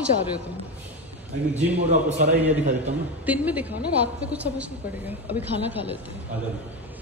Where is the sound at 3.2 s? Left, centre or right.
Centre.